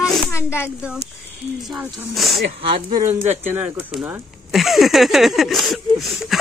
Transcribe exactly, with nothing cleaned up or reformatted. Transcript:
ঠান্ডা একদম। আরে হাত বেরোন যাচ্ছে না শোনা।